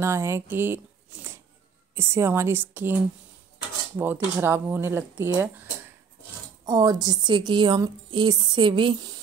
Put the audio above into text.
है कि इससे हमारी स्किन बहुत ही ख़राब होने लगती है और जिससे कि हम इससे भी।